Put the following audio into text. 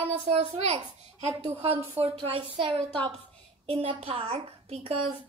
Tyrannosaurus Rex had to hunt for Triceratops in a pack because